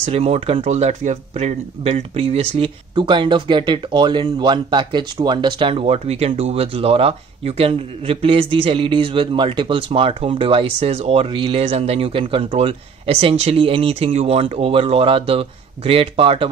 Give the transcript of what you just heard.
Remote control that we have built previously to kind of get it all in one package to understand what we can do with LoRa. You can replace these LEDs with multiple smart home devices or relays, and then you can control essentially anything you want over LoRa. The great part